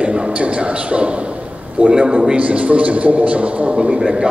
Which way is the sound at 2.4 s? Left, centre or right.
Right.